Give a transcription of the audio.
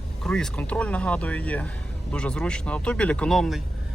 Круїз-контроль, нагадую, є. Дуже зручно. Автомобіль економний.